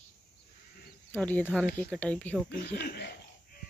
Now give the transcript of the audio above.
और ये धान की कटाई भी हो गई है।